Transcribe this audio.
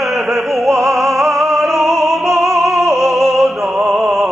Voir.